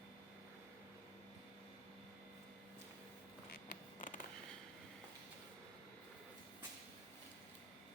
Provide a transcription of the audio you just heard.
(no speech)